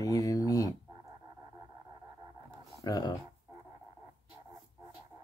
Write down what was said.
Even mean? Uh-oh.